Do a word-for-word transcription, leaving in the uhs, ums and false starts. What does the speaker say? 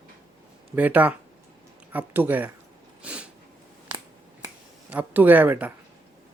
बेटा, अब तू गया, अब तू गया बेटा.